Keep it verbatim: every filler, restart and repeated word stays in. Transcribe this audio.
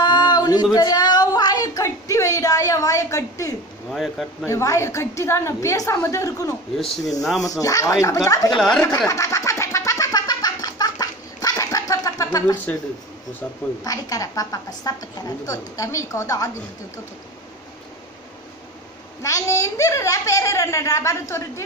உனக்கு தெரியாது, வாயை கட்டி வைடா, என் வாயை கட்டு. வாயை கட்டினா என் வாயை கட்டி தான் நான் பேசாம தான் இருக்கணும். இயேசுவின் நாமத்தில் வாயின் கட்டுகளை அறுக்கிறேன். உங்க வீட்டு சைடு ஒரு சர்ப்பம் இருக்கு. படிக்கிற பாப்பா சாப்பிட்ற தோத்து தமிழ் கோத ஆதி தோத்து. நான் இந்திர பேரு ரெண்டு ரப்பர் தொருட்டு.